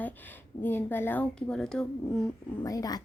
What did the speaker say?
দিনের বেলাও কী বলতো, মানে রাত।